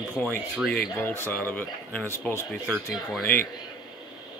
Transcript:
0.38 volts out of it, and it's supposed to be 13.8.